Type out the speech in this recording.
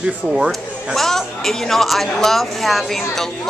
Before. Well, you know, I love having the